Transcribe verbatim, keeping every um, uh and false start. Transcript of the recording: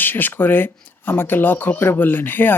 শেষ করে আমাকে লক্ষ্য করে বললেন, হে।